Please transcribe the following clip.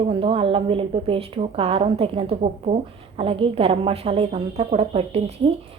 ఉందో అల్లం వెల్లుల్లిపాయ పేస్టు, కారం, తగినంత ఉప్పు, అలాగే గరం మసాలా ఇదంతా కూడా పట్టించి.